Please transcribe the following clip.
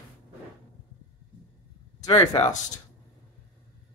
It's very fast.